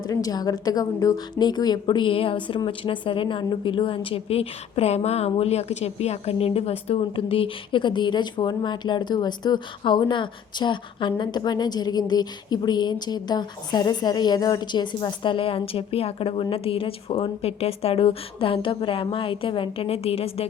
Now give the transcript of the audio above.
జాగ్రత్తగా ఉండు, నీకు ఎప్పుడు ఏ అవసరం వచ్చినా సరే నన్ను పిలు అని చెప్పి ప్రేమ అమూల్యకు చెప్పి అక్కడి నుండి వస్తూ ఉంటుంది. ఇక ధీరజ్ ఫోన్ మాట్లాడుతూ వస్తూ, అవునా ఛ అన్నంత పనే జరిగింది, ఇప్పుడు ఏం చేద్దాం, సరే సరే ఏదో ఒకటి చేసి వస్తాలే అని చెప్పి అక్కడ ఉన్న ధీరజ్ ఫోన్ పెట్టేస్తాడు. దాంతో ప్రేమ అయితే వెంటనే ధీరజ్ దగ్గర.